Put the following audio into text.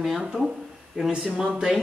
Eles se mantêm.